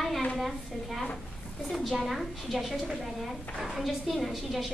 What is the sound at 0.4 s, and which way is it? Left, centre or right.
A woman's voice, centre.